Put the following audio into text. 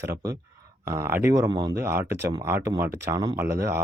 சிறப்பு. அடி உரமாக வந்து ஆட்டு மாட்டு சாணம் அல்லது.